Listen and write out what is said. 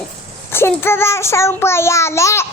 చింతరసం పోయాలి.